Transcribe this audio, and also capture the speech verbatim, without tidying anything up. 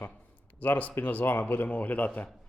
Зараз спільно з вами будемо оглядати.